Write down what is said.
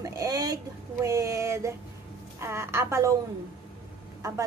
Egg with abalone.